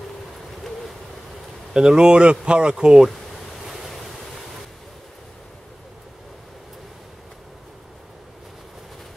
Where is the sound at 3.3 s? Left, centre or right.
Centre.